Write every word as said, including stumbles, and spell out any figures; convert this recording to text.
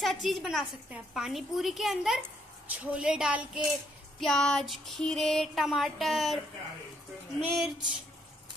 चीज बना सकते हैं। पानी पूरी के अंदर छोले डाल के, प्याज, खीरे, टमाटर, मिर्च।